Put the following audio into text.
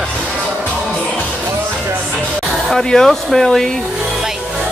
Adios, Melly. Bye.